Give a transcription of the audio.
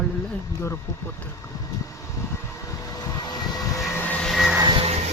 இங்கே ஒரு பூ பூத்துருக்கு.